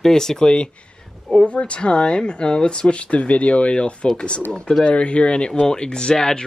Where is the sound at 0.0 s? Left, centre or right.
Centre.